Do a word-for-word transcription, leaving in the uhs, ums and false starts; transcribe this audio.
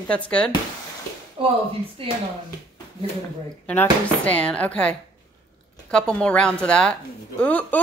That's good? Well, if you stand on them, they're gonna break. They're not gonna stand. Okay. A couple more rounds of that. Ooh, ooh.